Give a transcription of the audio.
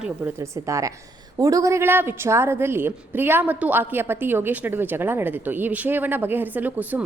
ತಿಳಿಸಿದ್ದಾರೆ. ಉಡುಗೊರೆಗಳ ವಿಚಾರದಲ್ಲಿ ಪ್ರಿಯಾ ಮತ್ತು ಆಕೆಯ ಪತಿ ಯೋಗೇಶ್ ನಡುವೆ ಜಗಳ ನಡೆದಿತ್ತು. ಈ ವಿಷಯವನ್ನು ಬಗೆಹರಿಸಲು ಕುಸುಮ್.